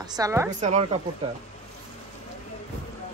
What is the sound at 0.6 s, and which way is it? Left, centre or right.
Speech, right.